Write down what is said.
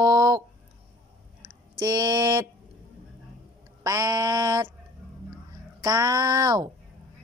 6 7 8 9